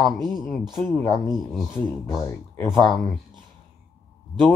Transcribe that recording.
I'm eating food, I'm eating food, right? If I'm doing